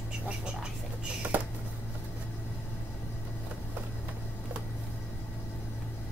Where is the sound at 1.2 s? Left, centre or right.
Right.